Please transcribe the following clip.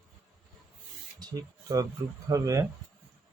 ঠিক তদ্রূপভাবে।